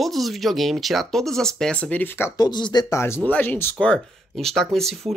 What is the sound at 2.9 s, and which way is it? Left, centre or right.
Speech, left.